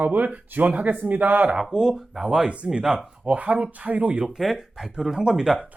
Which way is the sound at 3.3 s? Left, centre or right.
Right.